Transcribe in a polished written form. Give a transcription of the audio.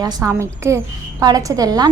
சாமிக்கு படைச்சதெல்லாம்.